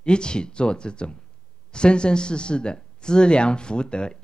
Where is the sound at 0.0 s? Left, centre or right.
Centre.